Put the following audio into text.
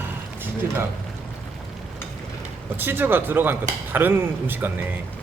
치즈가 들어가니까 다른 음식 같네.